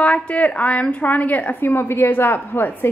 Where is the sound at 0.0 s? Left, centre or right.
Left.